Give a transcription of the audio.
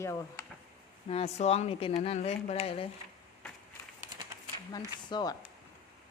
ยว หน้าซองนี่เป็นอันนั้นเลย บ่ได้เลย มันสอด